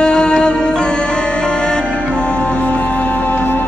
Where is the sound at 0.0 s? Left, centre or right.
Centre.